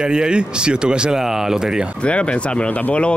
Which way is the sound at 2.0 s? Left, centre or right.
Centre.